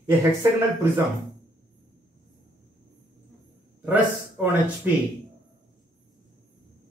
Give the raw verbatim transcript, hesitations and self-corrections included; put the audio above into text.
A hexagonal prism rests on H P.